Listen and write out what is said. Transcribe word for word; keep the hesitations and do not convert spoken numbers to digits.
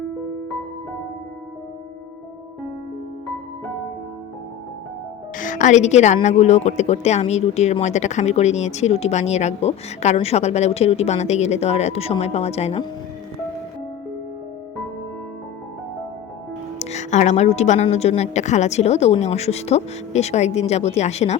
আর এদিকে রান্নাগুলো করতে করতে আমি রুটির ময়দাটা খামির করে নিয়েছি, রুটি বানিয়ে রাখবো, কারণ সকালবেলা উঠে রুটি বানাতে গেলে তো আর এত সময় পাওয়া যায় না। আর আমার রুটি বানানোর জন্য একটা খালা ছিল, তো উনি অসুস্থ, বেশ কয়েকদিন যাবতই আসে না।